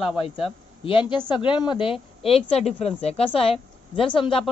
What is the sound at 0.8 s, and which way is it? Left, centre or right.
A woman's voice, left.